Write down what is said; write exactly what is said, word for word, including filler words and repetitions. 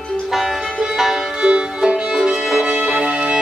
(no speech)